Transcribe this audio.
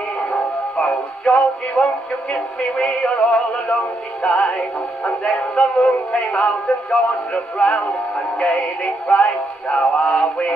Oh, Georgie, won't you kiss me? We are all alone, she sighed. And then the moon came out and George looked round and gaily cried, now are we